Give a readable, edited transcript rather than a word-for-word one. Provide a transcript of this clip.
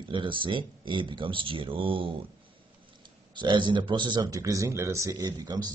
Let us say a becomes 0. So as in the process of decreasing, let us say a becomes